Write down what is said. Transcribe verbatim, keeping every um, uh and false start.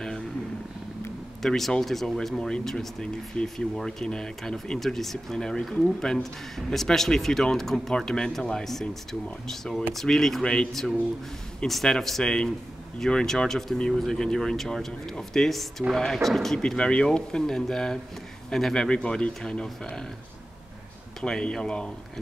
Um, the result is always more interesting if you, if you work in a kind of interdisciplinary group, and especially if you don't compartmentalize things too much. So it's really great to, instead of saying you're in charge of the music and you're in charge of, of this, to uh, actually keep it very open and, uh, and have everybody kind of uh, play along.